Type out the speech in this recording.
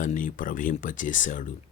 ప్రవహింపచేశాడు.